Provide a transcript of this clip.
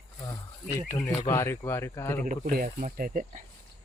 इथून हे बारीक बारीक. तिकडे पुढे एक मोठं आहे ते.